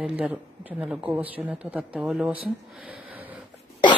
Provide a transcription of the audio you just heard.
Элдер жөн эле голос жөнөтүп атат деп ойлобосун.